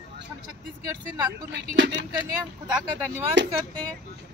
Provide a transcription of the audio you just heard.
हम छत्तीसगढ़ से Nagpur meeting attend करने हैं। हम खुदा का धन्यवाद करते हैं।